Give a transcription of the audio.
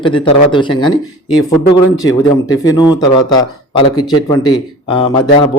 చెప్పేది తర్వాత విషయం. కానీ ఈ ఫుడ్ గురించి ఉదయం టిఫిను, తర్వాత వాళ్ళకి ఇచ్చేటువంటి మధ్యాహ్న.